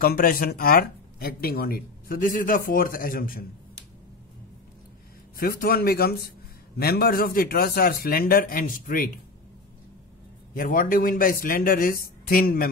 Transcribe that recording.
Compression are acting on it. So this is the fourth assumption. Fifth one becomes members of the truss are slender and straight. Here what do you mean by slender is thin.